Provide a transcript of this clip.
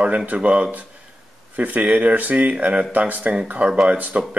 Hardened to about 50 ADRC and a tungsten carbide stop